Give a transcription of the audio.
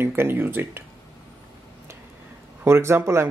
You can use it. For example, I'm